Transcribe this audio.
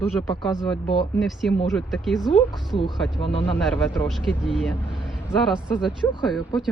Дуже показувати, бо не всі можуть такий звук слухати, воно на нерви трошки діє. Зараз це зачухаю, потім.